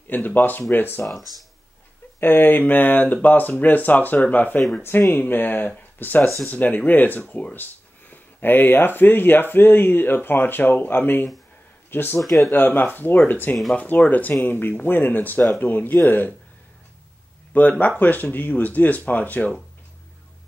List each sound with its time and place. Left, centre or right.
0.1 s speech: left
2.1 s speech: left
4.6 s speech: centre
5.1 s speech: left
17.6 s speech: left